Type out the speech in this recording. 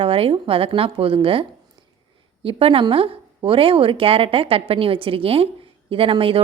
வரையும் வதக்குனா போதுங்க. இப்போ நம்ம ஒரே ஒரு கேரட்டை கட் பண்ணி வச்சுருக்கேன். இதை நம்ம இதோட.